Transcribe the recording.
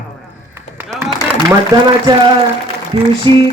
मतदानाच्या दिवशी.